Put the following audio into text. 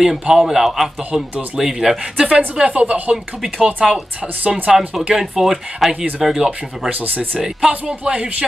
Liam Palmer now after Hunt does leave, you know. Defensively, I thought that Hunt could be caught out sometimes, but going forward, I think he's a very good option for Bristol City. Perhaps one player who